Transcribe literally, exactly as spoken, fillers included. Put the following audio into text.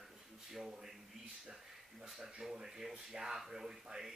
Costituzione in vista di una stagione che o si apre o il paese.